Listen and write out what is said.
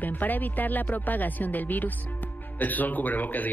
Para evitar la propagación del virus. Estos son cubrebocas.